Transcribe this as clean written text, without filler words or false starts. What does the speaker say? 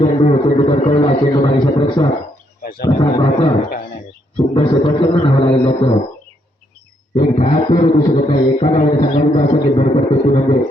चेंडू, चेंडू तरकवला, चेंडू मागे क्षेत्ररक्षक प्रसाद बावकर. सुंदर क्षेत्ररक्षण म्हणावं लागेल त्याचं. एक धाव तो रोखू शकत नाही. एका धावेने संघाची धावसंख्येत भर पडते ती म्हणजे.